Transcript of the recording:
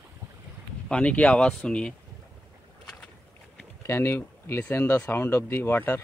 पानी की आवाज़ सुनिए। Can you listen the sound of the water?